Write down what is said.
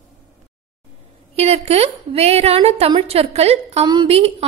இதற்கு வேறான தமிழ்ச் சொற்கள் அம்பி,